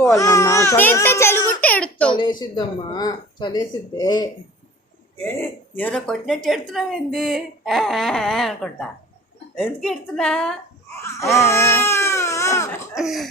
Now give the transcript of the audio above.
నాన్న. ఎంత చలువుంటే ఎడుతావు. చలేసిద్దమ్మా, చలేసిద్దే. ఎవరో కొట్టినట్టు ఎడుతున్నావేంది? ఆ, ఆ, ఆ అనుకుంటా. ఎందుకు ఎడుతున్నా? ఆ.